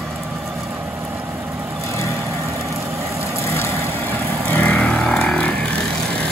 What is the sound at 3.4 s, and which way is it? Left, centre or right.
Vehicle, left.